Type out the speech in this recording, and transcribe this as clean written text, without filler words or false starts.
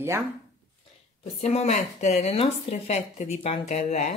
Possiamo mettere le nostre fette di pancarré.